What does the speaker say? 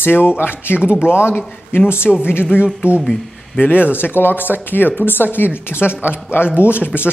Seu artigo do blog e no seu vídeo do YouTube, beleza? Você coloca isso aqui, ó, tudo isso aqui, que são as buscas, as pessoas.